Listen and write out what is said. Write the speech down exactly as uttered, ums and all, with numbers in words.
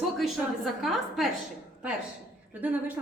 Поки йшов заказ, перший, перший. Людина вийшла.